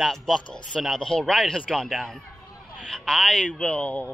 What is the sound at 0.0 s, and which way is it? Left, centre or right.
Speech, centre.